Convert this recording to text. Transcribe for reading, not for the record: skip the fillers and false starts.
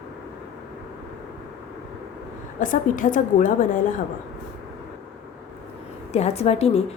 असा पिठाचा गोळा बनायला हवा. त्याच वाटीने.